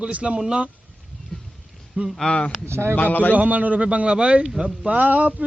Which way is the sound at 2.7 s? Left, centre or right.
Right.